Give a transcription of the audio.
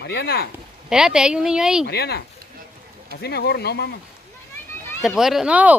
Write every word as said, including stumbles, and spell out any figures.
Mariana. Espérate, hay un niño ahí. Mariana. Así mejor no, mamá. ¿Te puede? No.